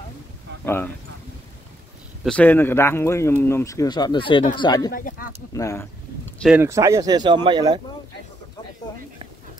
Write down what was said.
បាទទៅសេនឹងក្រដាសមួយខ្ញុំ screenshot ទៅសេនឹងខ្សាច់ណាសេនឹងខ្សាច់សេសមិនឥឡូវ។